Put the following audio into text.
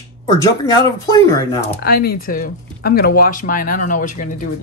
Or jumping out of a plane right now. I need to. I'm going to wash mine. I don't know what you're going to do with